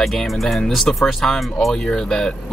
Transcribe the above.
That game, and then this is the first time all year that